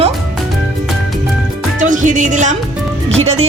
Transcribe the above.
চামচ ঘি দিয়ে দিলাম। ঘিটা দিয়ে।